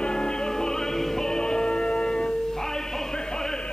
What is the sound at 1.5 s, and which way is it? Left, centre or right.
Music, left.